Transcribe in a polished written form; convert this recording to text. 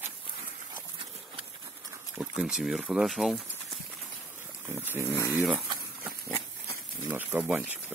Вот Кантемир подошел. Кантемира. Вот наш кабанчик.